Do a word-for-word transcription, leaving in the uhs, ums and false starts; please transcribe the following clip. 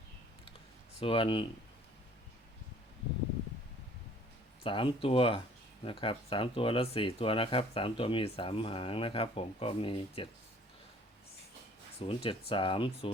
ส่วน สามตัวนะครับสามตัวและสี่ตัวนะครับสามตัวมีสามหางนะครับ ผมก็มีเจ็ด ศูนย์เจ็ดสาม